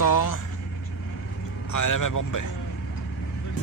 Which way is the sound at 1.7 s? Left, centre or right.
Left.